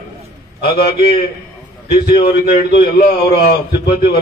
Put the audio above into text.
ಹಾಗಾಗಿ DC ಅವರಿಂದ ಹಿಡಿದು ಎಲ್ಲ ಅವರ ಸಿಬ್ಬಂದಿ.